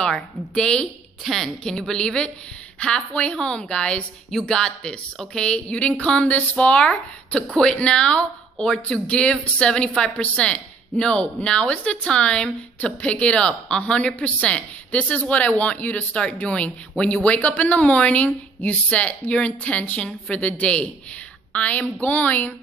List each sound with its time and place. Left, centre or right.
0.0 s a woman's voice: centre
16.9 s speech: centre
17.2 s speech: left